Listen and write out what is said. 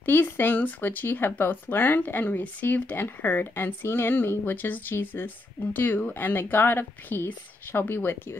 These things which ye have both learned and received and heard and seen in me, which is Jesus, do, and the God of peace shall be with you.